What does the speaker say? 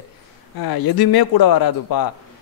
எதுவுமே கூட வராதுப்பா.